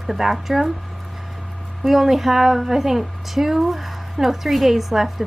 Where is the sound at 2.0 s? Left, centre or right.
Centre.